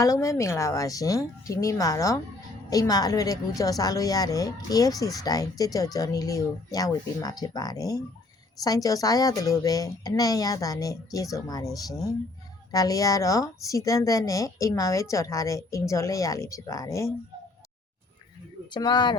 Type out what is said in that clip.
အားလုံးပဲမင်္ဂလာပါရှင်။ဒီနေ့မှာတော့အိမ်မှာအလွယ်တကူကြော်စားလို့ရတဲ့ KFC style ကြက်ကြော်ကြော်နည်းလေးကိုမျှဝေပေးမှာဖြစ်ပါတယ်ဆိုင်ကြော်စားရသလိုပဲအနံ့အရသာနဲ့ပြည့်စုံပါတယ်ရှင်ဒါလေးကတော့ဆီသန့်သန့်နဲ့အိမ်မှာပဲကြော်ထားတဲ့အိမ်ကြော်လက်ရာလေးဖြစ်ပါတယ်ကျမက